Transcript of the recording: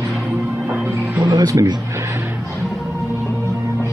Oder weiß man nicht.